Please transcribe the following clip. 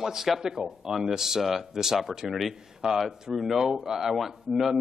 Skeptical on this opportunity. Through no, I want none.